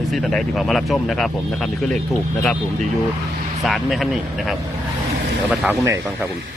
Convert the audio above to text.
ซี่ท่านใดที่เขามารับชมนะครับผมนะครับนี่คือเลขธูปนะครับ ผมที่อยู่ศาลแม่ฮันนี่นะครับ เดี๋ยวมาถามคุณแม่ก่อนครับผม